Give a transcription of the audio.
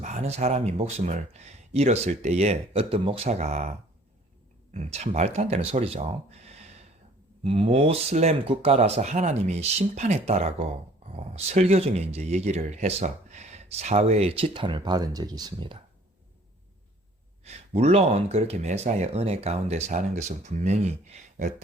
많은 사람이 목숨을 잃었을 때에 어떤 목사가 참 말도 안 되는 소리죠. 모슬렘 국가라서 하나님이 심판했다라고 설교 중에 이제 얘기를 해서 사회의 지탄을 받은 적이 있습니다. 물론 그렇게 매사의 은혜 가운데 사는 것은 분명히.